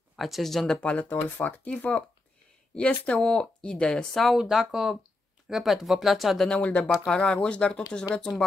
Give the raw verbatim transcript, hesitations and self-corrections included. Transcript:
Acest gen de paletă olfactivă este o idee. Sau dacă, repet, vă place A D N-ul de Baccarat Rouge, dar totuși vreți un.